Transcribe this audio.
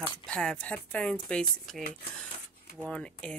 I have a pair of headphones. Basically, one